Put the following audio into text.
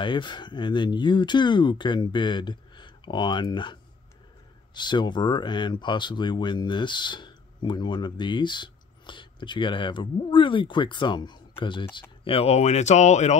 And then you too can bid on silver and possibly win this, win one of these. But you got to have a really quick thumb because it's, you know, oh, and it all